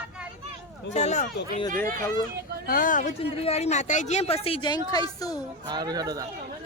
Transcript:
ચલો. ચોકડીઓ જઈને ખાવું? હા, હવે ચુંદડીવાળી માતાજી પછી જઈને ખાઈશું. સારું, હેડો તાર.